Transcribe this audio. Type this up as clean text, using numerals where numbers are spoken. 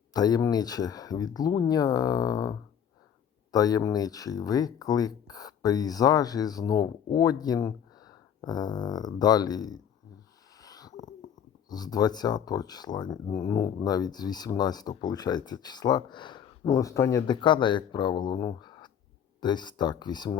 Таємниче відлуння, таємничий виклик, пейзажі, знов Одін. Далі з 20 числа, ну, навіть з 18, виходить, числа. Ну, остання декада, як правило, ну, десь так, 18.